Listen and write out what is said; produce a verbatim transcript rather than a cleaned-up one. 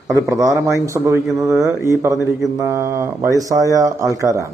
അത് പ്രധാനമായും സംഭവിക്കുന്നത് ഈ പറഞ്ഞിരിക്കുന്ന വയസ്സായ ആൾക്കാരാണ്.